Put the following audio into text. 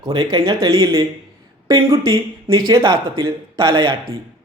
കുറെ കഴിഞ്ഞാൽ തെളിയില്ലേ? പെൺകുട്ടി നിഷേധാർത്ഥത്തിൽ തലയാട്ടി.